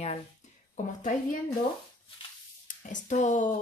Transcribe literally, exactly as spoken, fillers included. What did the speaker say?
Como estáis viendo, esto.